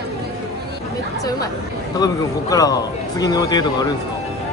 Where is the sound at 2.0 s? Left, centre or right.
Centre.